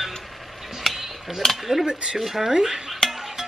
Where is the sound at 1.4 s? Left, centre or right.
Centre.